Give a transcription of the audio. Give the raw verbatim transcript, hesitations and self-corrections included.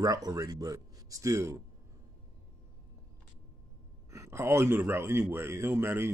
Route already, but still. I already know the route anyway. It don't matter anyway.